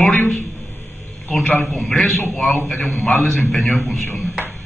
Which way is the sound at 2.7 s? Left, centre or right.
Left.